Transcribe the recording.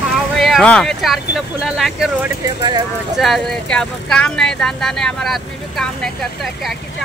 हाँ भैया, 4 किलो फूला ला के रोड पे क्या काम नहीं, धंधा नहीं, हमारा आदमी भी काम नहीं करता है। क्या की।